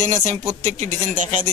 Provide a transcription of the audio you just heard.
আছে, আমি প্রত্যেকটি ডিজাইন দেখা দিচ্ছি।